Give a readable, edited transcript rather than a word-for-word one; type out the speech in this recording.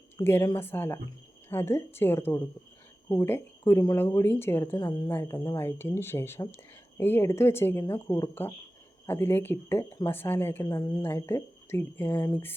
ഗരം മസാല അത് ചേർത്ത് കൊടുക്കും. കൂടെ കുരുമുളക് പൊടിയും ചേർത്ത് നന്നായിട്ടൊന്ന് വഴറ്റിയതിന് ശേഷം ഈ എടുത്തു വച്ചേക്കുന്ന കൂർക്ക അതിലേക്കിട്ട് മസാലയൊക്കെ നന്നായിട്ട് മിക്സ്.